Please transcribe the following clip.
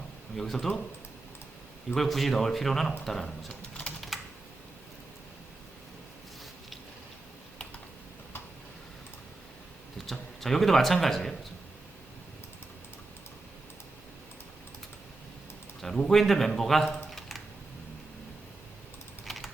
그럼 여기서도 이걸 굳이 넣을 필요는 없다라는 거죠. 됐죠? 자, 여기도 마찬가지예요. 그죠? 자, logined member가